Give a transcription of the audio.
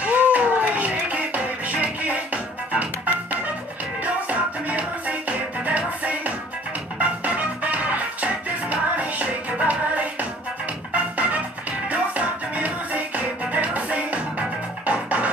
Come on and shake it, baby, shake it. Don't stop the music, keep on dancing. Check this body, shake your body. Don't stop the music, keep on dancing.